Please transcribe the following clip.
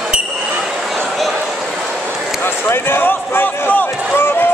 Now straight down, straight down, straight.